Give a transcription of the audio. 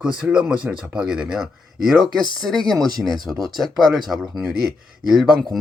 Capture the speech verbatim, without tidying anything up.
그 슬롯 머신을 접하게 되면 이렇게 쓰레기 머신에서도 잭팟을 잡을 확률이 일반 공